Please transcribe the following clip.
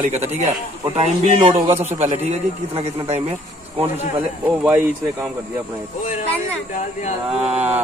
लिखा था, ठीक है। और टाइम भी नोट होगा सबसे पहले, ठीक है, कि कितना कितना टाइम है, कौन सबसे पहले। ओ भाई इसने काम कर दिया अपना।